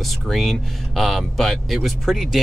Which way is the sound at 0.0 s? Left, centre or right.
Centre.